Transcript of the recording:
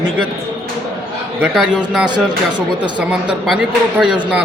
भूमिगत गटार योजना असेल, त्यासोबतच समांतर पाणीपुरवठा योजना.